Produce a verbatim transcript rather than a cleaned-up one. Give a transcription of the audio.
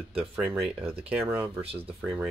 The frame rate of the camera versus the frame rate.